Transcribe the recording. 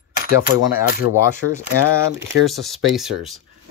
Definitely want to add your washers. And here's the spacers.